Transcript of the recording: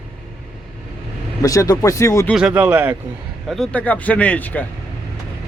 Бо ще до посіву дуже далеко. А тут така пшеничка.